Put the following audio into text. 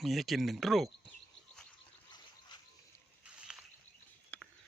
มีให้กินหนึ่งลูก